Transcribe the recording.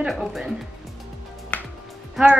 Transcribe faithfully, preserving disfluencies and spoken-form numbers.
It open. All